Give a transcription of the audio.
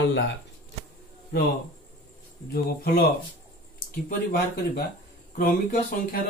ଲାଖର ଯୋଗଫଳ କିପରି ବାହାର କରିବା? କ୍ରମିକ ସଂଖ୍ୟାର।